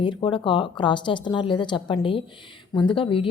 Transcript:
మీరు కూడా క్రాస్ చేస్తున్నారు లేదో చెప్పండి. ముందుగా వీడియో.